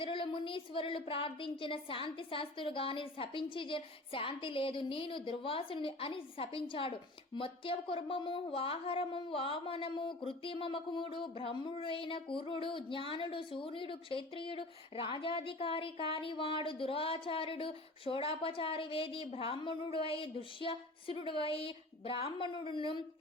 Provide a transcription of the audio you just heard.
ఇతరులు మునీశ్వరులు ప్రార్థించిన శాంతి శాస్త్రులు గాని శపించి శాంతి లేదు, నేను దుర్వాసుని అని శపించాడు. మత్స్యకుర్మము వాహరము వామనము కృత్రిమముఖుడు బ్రహ్ముడైన కురుడు జ్ఞానుడు శూన్యుడు క్షత్రియుడు రాజాధికారి కానివాడు దురాచారుడు షోడాపచారి వేది బ్రాహ్మణుడు అయి దుష్యసురుడు అయి బ్రాహ్మణుడును.